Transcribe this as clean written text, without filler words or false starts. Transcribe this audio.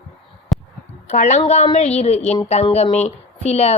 கலங்காமல் இரு என் தங்கமே. சில